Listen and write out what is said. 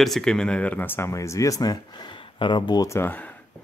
Персиками, наверное, самая известная работа.